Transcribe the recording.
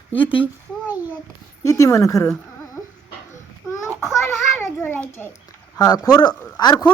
येती. नाही येत. येती म्हण खरं. मग खोल हाल जोडायचंय. हा, खोर, अरे खोर.